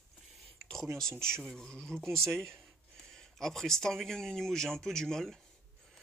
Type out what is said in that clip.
Trop bien, c'est une tuerie, je vous le conseille. Après, Starving Anonymous, j'ai un peu du mal.